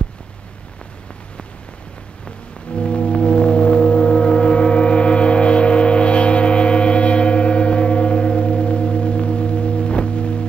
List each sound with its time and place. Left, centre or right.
2.8 s foghorn: left